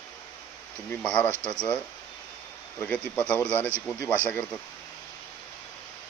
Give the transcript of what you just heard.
तुम्ही महाराष्ट्राचा प्रगतीपथावर जाण्याची कोणती भाषा करतात?